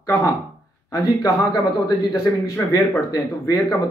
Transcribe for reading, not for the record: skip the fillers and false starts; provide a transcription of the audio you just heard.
कहाँ, हाँ जी, कहाँ का मतलब होता है जी, जैसे हम इंग्लिश में वेयर पढ़ते हैं तो वेयर का मतलब।